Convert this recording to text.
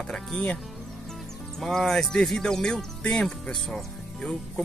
Matraquinha. Mas devido ao meu tempo, pessoal, eu como